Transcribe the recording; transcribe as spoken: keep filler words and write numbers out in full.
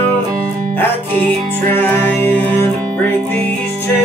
I keep trying to break these chains.